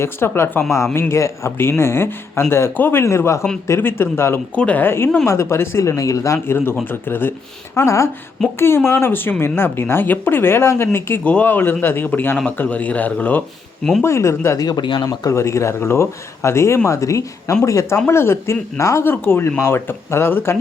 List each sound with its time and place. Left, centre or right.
0.0 s a woman's voice: left
4.5 s speech: centre
4.9 s speech: left
6.5 s a woman's voice: left
7.8 s a woman's voice: left
11.2 s a woman's voice: centre
14.0 s speech: left
14.8 s speech: left
15.3 s speech: left
19.0 s a woman's voice: left